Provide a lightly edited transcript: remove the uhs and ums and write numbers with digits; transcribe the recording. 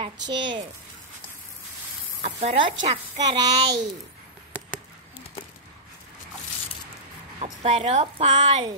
ஆச்சு. அப்புறம் சர்க்கரை, அப்புறம் பால்.